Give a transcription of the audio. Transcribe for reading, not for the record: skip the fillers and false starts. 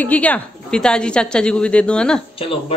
क्या पिताजी चाचा जी को भी दे दूं, है ना। चलो।